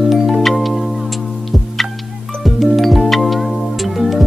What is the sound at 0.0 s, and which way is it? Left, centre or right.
Music, centre.